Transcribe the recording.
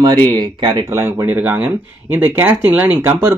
மாதிரி கேரக்டர்லாம் இவங்க பண்ணியிருக்காங்க. இந்த கேஸ்டிங்லாம் நீங்கள் கம்பேர்